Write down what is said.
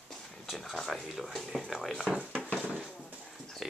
Medyo nakakahilo. Hindi, okay lang.